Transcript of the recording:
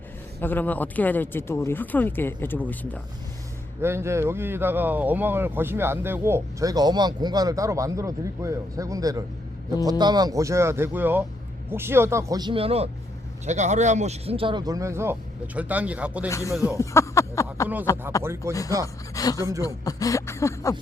자, 그러면 어떻게 해야 될지 또 우리 흑형님께 여쭤보겠습니다. 예, 이제 여기다가 어망을 거시면 안 되고 저희가 어망 공간을 따로 만들어 드릴 거예요. 세 군데를. 걷다만 거셔야 되고요. 혹시 여기다 거시면은 제가 하루에 한 번씩 순찰을 돌면서 절단기 갖고 다니면서 다 끊어서 다 버릴 거니까 이 점 좀.